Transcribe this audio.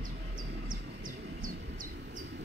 (no speech)